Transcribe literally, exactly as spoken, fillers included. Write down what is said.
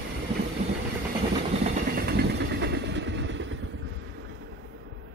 (no speech)